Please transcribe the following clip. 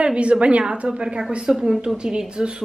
Il viso bagnato perché a questo punto utilizzo.